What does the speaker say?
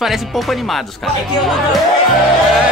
Parecem pouco animados, cara.